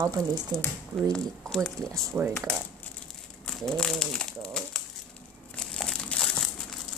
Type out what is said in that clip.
Open this thing really quickly, I swear to God. There you go.